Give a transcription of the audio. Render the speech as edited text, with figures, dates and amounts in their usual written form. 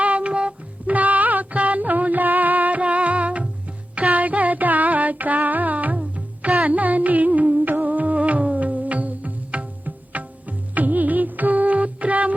నా కనులారా కడదాకా కననిండు. ఈ సూత్రము.